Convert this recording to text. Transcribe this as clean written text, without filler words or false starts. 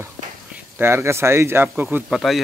Tyre का size आपको खुद पता ही है।